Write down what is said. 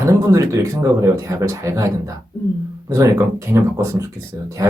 많은 분들이 또 이렇게 생각을 해요. 대학을 잘 가야 된다. 근데 저는 약간 개념 바꿨으면 좋겠어요. 대학